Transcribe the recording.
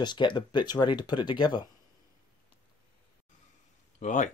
Just get the bits ready to put it together. Right,